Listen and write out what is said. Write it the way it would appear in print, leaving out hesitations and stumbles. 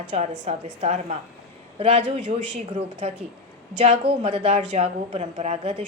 ચાર રસ્તા વિસ્તારમાં રાજુ જોશી ગ્રુપ થકી જાગો મતદાર જાગો પરંપરાગત.